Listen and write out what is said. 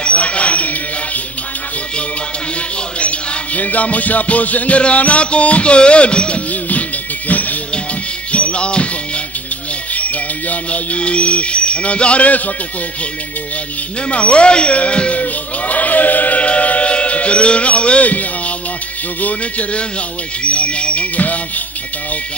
Nenda mushapo sengera na kuto ni kanini kuchakira sola sola yana yi anandare sako kolongo wani. Nema hoye. Cherena we nyama, dogoni cherena we nyama, wangu.